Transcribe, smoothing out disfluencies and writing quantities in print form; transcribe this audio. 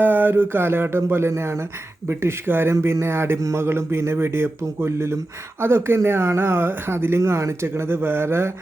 ഒരു കാലഘട്ടം പോലെ തന്നെയാണ്. ബ്രിട്ടീഷുകാരും പിന്നെ അടിമകളും പിന്നെ വെടിവെപ്പും കൊല്ലലും അതൊക്കെ തന്നെയാണ് അതിലും കാണിച്ചേക്കണത്. വേറെ.